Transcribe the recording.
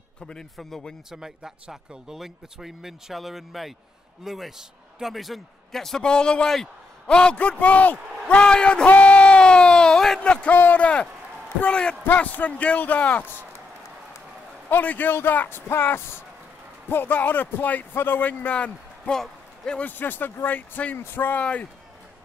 Coming in from the wing to make that tackle. The link between Minchella and May. Lewis dummies and gets the ball away. Oh, good ball! Ryan Hall in the corner! Brilliant pass from Gildart. Ollie Gildart's pass. Put that on a plate for the wingman, but it was just a great team try.